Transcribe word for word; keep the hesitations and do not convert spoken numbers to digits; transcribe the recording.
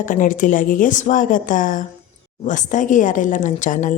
ಕನ್ನಡತಿ ಲಾಗಿಗೆ ಸ್ವಾಗತ. ಹೊಸ್ದಾಗಿ ಯಾರೆಲ್ಲ ನನ್ನ ಚಾನಲ್.